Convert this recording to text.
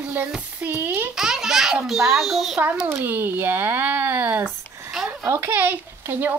Lindsay, the Tambago family. Yes. Okay, can you